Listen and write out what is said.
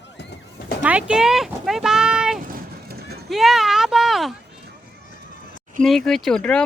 ไมกี้ bye bye. Hier aber นี่คือจุดเริ่ม